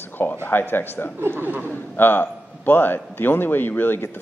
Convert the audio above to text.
To call it, the high-tech stuff. But the only way you really get the